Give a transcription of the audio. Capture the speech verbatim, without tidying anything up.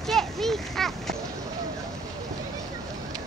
Get me up.